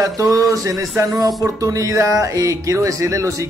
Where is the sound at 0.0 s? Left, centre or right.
Right.